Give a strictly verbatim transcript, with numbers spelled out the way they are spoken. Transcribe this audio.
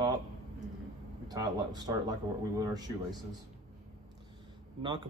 Top. We tie it like, start like we would our shoelaces. Knock.